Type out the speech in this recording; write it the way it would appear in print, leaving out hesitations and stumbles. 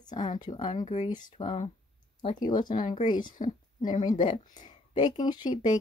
Onto ungreased, well, lucky it wasn't ungreased. I didn't mean that. Baking sheet, bake.